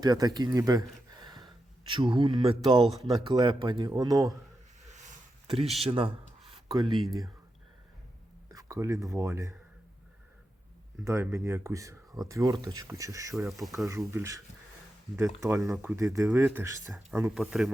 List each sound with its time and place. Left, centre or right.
0.0 s speech: centre
1.1 s a sound: centre
3.0 s speech: centre
4.9 s a sound: right
8.4 s speech: centre
11.0 s speech: centre
13.3 s speech: centre
13.7 s speech: centre